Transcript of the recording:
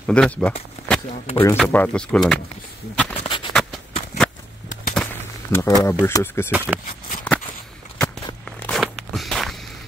Madulas ba? O yung sapatos ko lang? Naka-rubber shoes kasi siya.